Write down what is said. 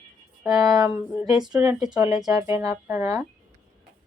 রেস্টুরেন্টে চলে যাবেন আপনারা।